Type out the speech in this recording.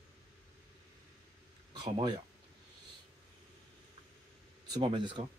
釜屋。ツバメですか？